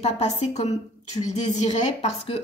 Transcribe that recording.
Pas passé comme tu le désirais parce que